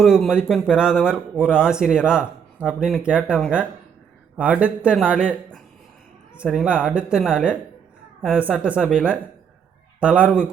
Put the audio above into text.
மதிப்பெண் பெறாதவர் ஒரு ஆசிரியரா அப்படின்னு கேட்டவங்க அடுத்த நாளே, சரிங்களா, அடுத்த நாளே சட்டசபையில் தளர்வு.